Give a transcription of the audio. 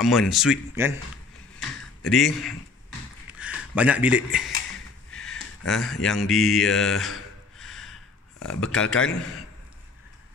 Apartment suite kan. Jadi banyak bilik yang dibekalkan.